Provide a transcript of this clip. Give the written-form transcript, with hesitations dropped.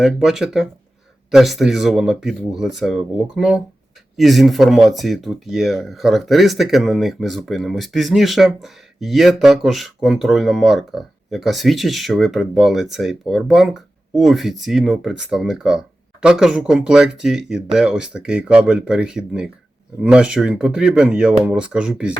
Як бачите, теж стилізована під вуглецеве волокно. Із інформації тут є характеристики, на них ми зупинимось пізніше. Є також контрольна марка, яка свідчить, що ви придбали цей повербанк у офіційного представника. Також у комплекті йде ось такий кабель-перехідник. На що він потрібен, я вам розкажу пізніше.